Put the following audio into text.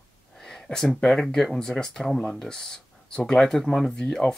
Es sind Berge unseres Traumlandes. So gleitet man wie auf